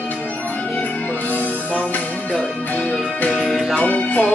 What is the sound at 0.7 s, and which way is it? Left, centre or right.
Music, left.